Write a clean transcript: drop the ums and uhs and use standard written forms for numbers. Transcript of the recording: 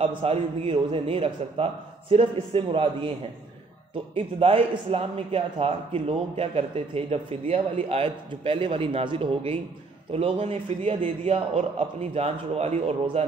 अब सारी ज़िंदगी रोज़े नहीं रख सकता, सिर्फ इससे मुराद ये हैं। तो इब्तिदाई इस्लाम में क्या था कि लोग क्या करते थे, जब फ़िदिया वाली आयत जो पहले वाली नाजिल हो गई तो लोगों ने फ़िदिया दे दिया और अपनी जान छुड़वा ली और रोज़ा।